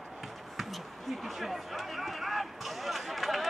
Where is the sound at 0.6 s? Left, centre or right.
Centre.